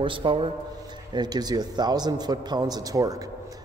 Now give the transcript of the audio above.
Horsepower, and it gives you 1,000 foot-pounds of torque.